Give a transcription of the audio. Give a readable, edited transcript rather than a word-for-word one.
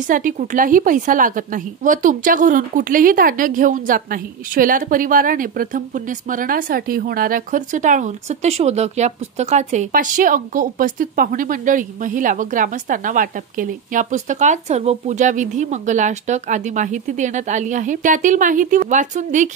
साठी कुठलाही पैसा लागत नाही व तुमच्या घरून कुठलेही धान्य घेऊन जात नाही. शेलार परिवाराने प्रथम पुण्यस्मरणासाठी होणारा खर्च टाळून सत्यशोधक या पुस्तकाचे 500 अंक उपस्थित पाहुणे मंडळी, महिला व ग्रामस्थांना वाटप केले. या पुस्तकात सर्व पूजा विधी, मंगलाष्टक आदी माहिती देण्यात आली आहे. त्यातील माहिती वाचून देखील.